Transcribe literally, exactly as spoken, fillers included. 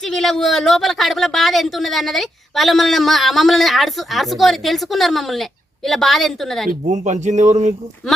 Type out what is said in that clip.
వీళ్ళ లోపల కడుపులో బాధ ఎంత ఉన్నది అన్నది వాళ్ళు మనల్ని మమ్మల్ని అరుసు అరుచుకొని తెలుసుకున్నారు మమ్మల్ని, వీళ్ళ బాధ ఎంత ఉన్నదని. ఈ భూమి పంచింది ఎవరు మీకు?